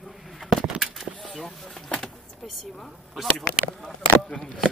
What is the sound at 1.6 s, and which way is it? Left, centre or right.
Vehicle, centre.